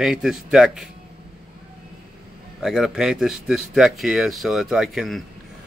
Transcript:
Paint this deck. I got to paint this deck here so that I can